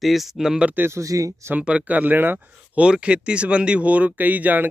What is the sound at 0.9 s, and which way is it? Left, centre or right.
Speech, right.